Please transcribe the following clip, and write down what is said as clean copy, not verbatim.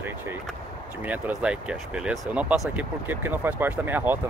Gente aí de miniaturas diecast, beleza? Eu não passo aqui porque não faz parte da minha rota.